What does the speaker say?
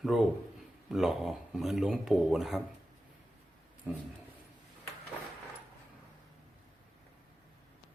รูปหล่อเหมือนหลวงปู่นะครับ